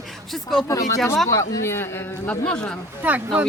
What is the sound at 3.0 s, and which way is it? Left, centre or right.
Speech, centre.